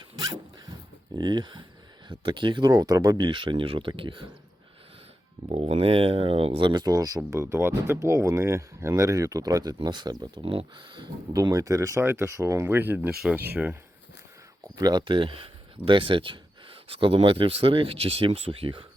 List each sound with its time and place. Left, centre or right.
0.2 s zipper: centre
2.0 s speech: right
5.5 s speech: right; by 13.7 s centre
14.8 s speech: centre